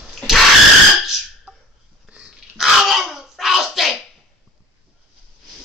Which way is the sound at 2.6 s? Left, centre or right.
Centre.